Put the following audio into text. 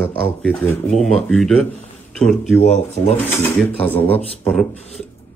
Alıp ketiledi. Ulıwma úydi tórt diywal qılıp, sizge tazalap, sıpırıp.